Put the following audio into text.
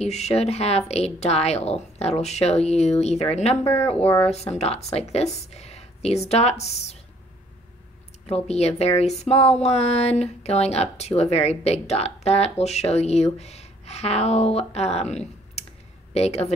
You should have a dial that'll show you either a number or some dots like this. These dots, it'll be a very small one going up to a very big dot. That will show you how big of a